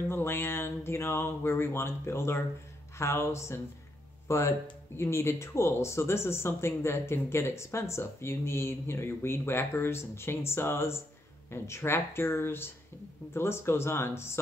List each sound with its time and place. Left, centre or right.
0.1 s speech: left